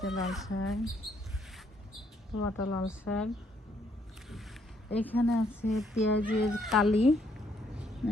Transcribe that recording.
লাল শাক, পুরোটা লাল শাক। এখানে আছে পেঁয়াজের কালি।